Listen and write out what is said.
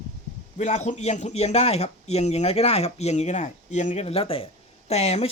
เวลาคุณเอียงคุณเอียงได้ครับ เอียงยังไงก็ได้ครับ เอียงยังไงก็ได้ เอียงยังไงก็ได้แล้วแต่ แต่ไม่